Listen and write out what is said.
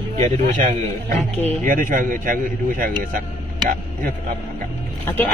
Dia ada dua cara. Okey. Dia ada dua cara. Sakak. Akak. Okey.